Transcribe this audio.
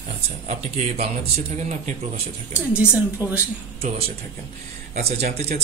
আচ্ছা, আপনি কি বাংলাদেশে থাকেন না আপনি প্রবাসে থাকেন? জি স্যার, আমি প্রবাসী। প্রবাসে থাকেন। আচ্ছা, জানতে চাচ্ছি।